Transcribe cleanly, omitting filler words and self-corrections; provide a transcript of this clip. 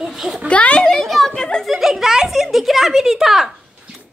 Guys, क्या कसम से दिख रहा है, दिख रहा भी नहीं था।